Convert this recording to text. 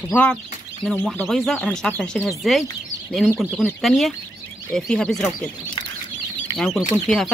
في بعض، منهم واحدة بايظة أنا مش عارفه هشيلها إزاي، لأن ممكن تكون التانية فيها بذرة وكده، يعني ممكن يكون فيها.